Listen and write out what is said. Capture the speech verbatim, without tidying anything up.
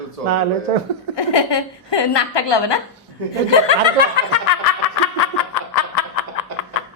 না হলে তো নাক থাকলে হবে না। আর তো-